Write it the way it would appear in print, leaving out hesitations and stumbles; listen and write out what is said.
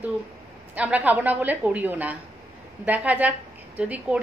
কিন্তু আমরা খাবো না বলে করিও না। দেখা যাক যদি করি।